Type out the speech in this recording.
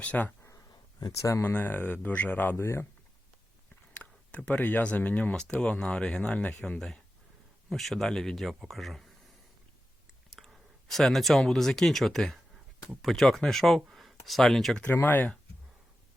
І це мене дуже радує. Тепер я заміню мастило на оригінальне Hyundai. Ну, що далі відео покажу. Все, на цьому буду закінчувати. Потьок знайшов, сальничок тримає.